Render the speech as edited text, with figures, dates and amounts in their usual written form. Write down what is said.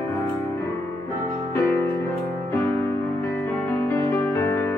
(no speech)